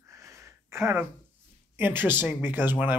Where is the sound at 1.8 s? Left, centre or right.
Right.